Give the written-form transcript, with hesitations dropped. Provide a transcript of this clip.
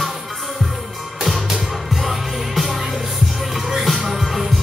I do. Walking down the street, 3. smoking.